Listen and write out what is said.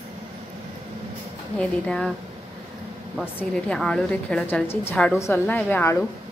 ଏ ଦୁଇଟା ବସିକିରି ଏଠି ଆଳୁରେ ଖେଳ ଚାଲିଛି। ଝାଡ଼ୁ ସରିଲା, ଏବେ ଆଳୁ।